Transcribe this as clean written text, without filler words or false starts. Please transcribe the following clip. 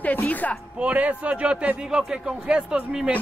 Tiza. Por eso yo te digo que con gestos mi